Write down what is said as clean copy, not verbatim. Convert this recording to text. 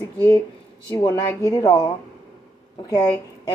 To get, she will not get it all. Okay? And